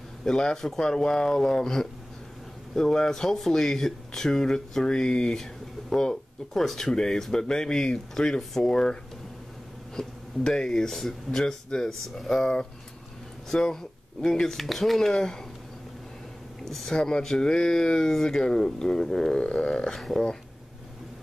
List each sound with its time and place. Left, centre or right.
0.2 s speech: centre
9.9 s speech: centre
14.4 s speech: centre
16.6 s speech: centre